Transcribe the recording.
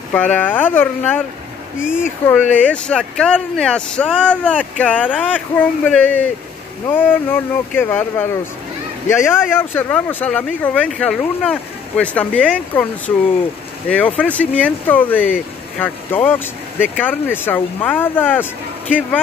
Para adornar, híjole, esa carne asada, carajo, hombre. No, no, no, qué bárbaros. Y allá ya observamos al amigo Benja Luna, pues también con su ofrecimiento de hot dogs, de carnes ahumadas. ¡Qué